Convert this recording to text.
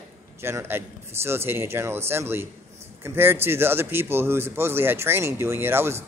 facilitating a general assembly. Compared to the other people who supposedly had training doing it, I was